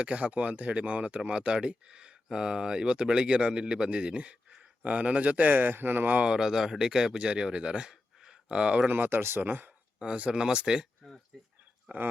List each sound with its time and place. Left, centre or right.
0.0 s speech: right
6.2 s speech: centre
8.9 s speech: right
10.0 s speech: right
11.9 s speech: right